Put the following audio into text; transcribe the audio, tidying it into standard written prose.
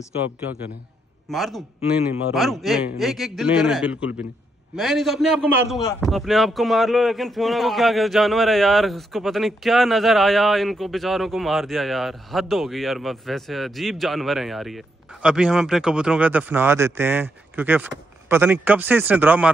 इसका आप क्या करें? मार दूं? नहीं नहीं, मारो। मारूं? एक दिल कर रहा है। बिल्कुल भी नहीं। मैं नहीं तो अपने आप को मार दूंगा। अपने आप को मार लो, लेकिन फियोना को क्या कहते, जानवर है यार, उसको पता नहीं क्या नजर आया, इनको बेचारों को मार दिया यार, हद हो गई यार। वैसे अजीब जानवर है यार ये। अभी हम अपने कबूतरों का दफना देते हैं क्योंकि पता नहीं कब से इसने दौरा मार।